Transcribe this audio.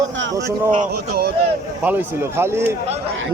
রসুনও ভালোই ছিল, খালি।